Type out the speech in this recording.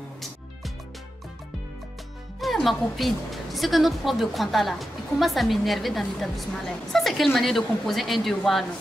Eh, ma copine, tu sais que notre prof de compta là, il commence à m'énerver dans l'établissement là. Ça, c'est quelle manière de composer un devoir, non?